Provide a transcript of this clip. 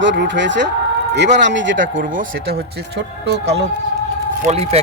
Root হয়েছে। এবার আমি যেটা করব সেটা হচ্ছে ছোট্ট কালো পলি।